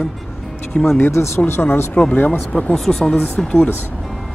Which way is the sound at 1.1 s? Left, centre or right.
Left.